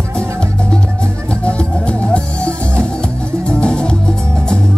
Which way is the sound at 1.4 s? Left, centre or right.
Left.